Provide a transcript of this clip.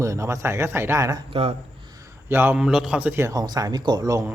เอามาใส่ก็ใส่ได้นะ ก็ ยอมลดความเสถียรของสายมิโกะลง